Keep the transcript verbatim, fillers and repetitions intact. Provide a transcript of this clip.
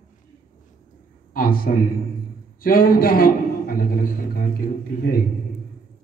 आसन चौदह अलग अलग प्रकार की होती है।